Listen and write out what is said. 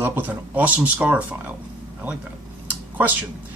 Up with an awesome scar file. I like that. Question.